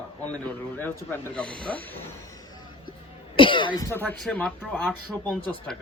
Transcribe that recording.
অনলাইনে অর্ডার করবেন। এটা হচ্ছে প্যান্টের কাপড়টা। প্রাইসটা থাকছে মাত্র 850 টাকা।